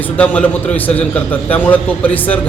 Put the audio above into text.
सुद्धा मलमूत्र विसर्जन करतात, त्यामुळं तो परिसर.